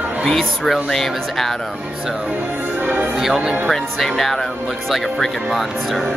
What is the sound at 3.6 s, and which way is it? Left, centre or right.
Speech, centre.